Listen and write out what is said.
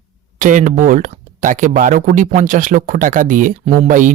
Trent Boult, তাকে 12 কোটি 50 লক্ষ টাকা দিয়ে মুম্বাই।